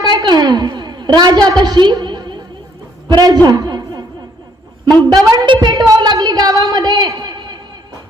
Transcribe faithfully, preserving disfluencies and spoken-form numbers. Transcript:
काय कळणार? राजा तशी प्रजा. मग दवंडी पेटवावं लागली गावामध्ये.